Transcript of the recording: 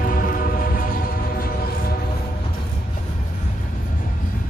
(no speech)